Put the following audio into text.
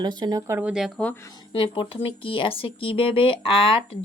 আলোচনা করব। দেখো, প্রথমে কি আছে, কিভাবে 8।